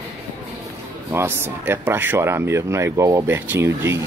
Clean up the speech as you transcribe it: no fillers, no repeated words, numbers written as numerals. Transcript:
Nossa, é pra chorar mesmo, não é igual o Albertinho diz.